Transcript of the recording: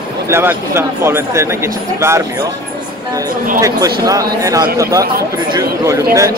Leverkusen forvetlerine geçit vermiyor. Tek başına en arkada süpürücü rolünde.